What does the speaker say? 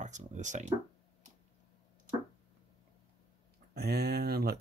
Approximately the same. And let's